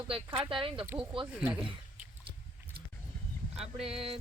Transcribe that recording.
કંઈક ખાતા રહીને તો ભૂખ ઓછી લાગે. આપણે.